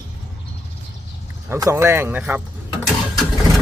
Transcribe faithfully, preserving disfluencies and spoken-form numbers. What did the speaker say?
สามสองแรงนะครับ